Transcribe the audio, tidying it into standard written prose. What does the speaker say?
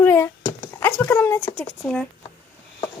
Buraya. Aç bakalım ne çıkacak içinden.